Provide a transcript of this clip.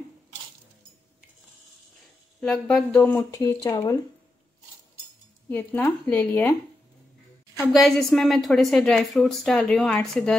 लगभग 2 मुट्ठी चावल ये इतना ले लिया है। अब गाइज इसमें मैं थोड़े से ड्राई फ्रूट्स डाल रही हूँ, 8 से 10।